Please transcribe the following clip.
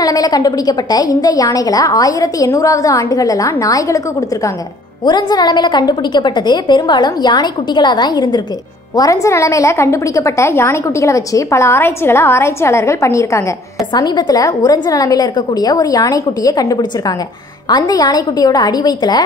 நிலைமையில கண்டுபிடிக்கப்பட்ட இந்த யானைகளை 1800வது ஆண்டுகளெல்லாம் நாய்களுக்கு கொடுத்துருக்காங்க. உறைஞ்ச நிலைமையில கண்டுபிடிக்கப்பட்டது பெரும்பாலும் யானை குட்டிகளாக தான் இருந்திருக்கு. உறைஞ்ச நிலைமையில கண்டுபிடிக்கப்பட்ட யானை குட்டிகளை வச்சு பல ஆராய்ச்சிகளை ஆராய்ச்சியாளர்கள் பண்ணியிருக்காங்க. சமீபத்தில் உறைஞ்ச நிலைமையில இருக்கக்கூடிய ஒரு யானை குட்டியை கண்டுபிடிச்சிருக்காங்க. அந்த யானைக்குட்டியோட அடி வயிற்றுல